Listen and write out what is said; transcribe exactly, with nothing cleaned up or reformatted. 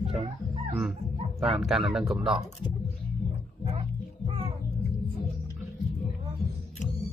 ចឹងបានកាន់អានឹងកំដក។